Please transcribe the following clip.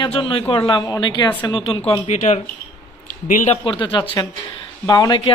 জন্যই করলাম। অনেকে আছে নতুন computer build up করতে চাচ্ছেন, বা অনেকে।